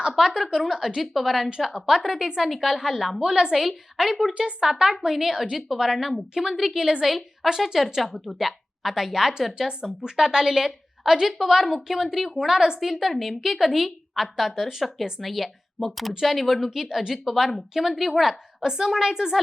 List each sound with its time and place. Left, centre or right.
0.3 s a woman's voice: centre
1.5 s a woman's voice: centre
3.2 s a woman's voice: right
3.6 s a woman's voice: centre
4.4 s a woman's voice: right
4.7 s a woman's voice: centre
12.8 s a woman's voice: centre